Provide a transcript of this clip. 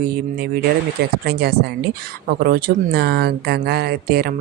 ఈ వీడియోలో మీకు ఎక్స్ప్లెయిన్ చేస్తానండి. ఒకరోజు గంగా తీరంలో.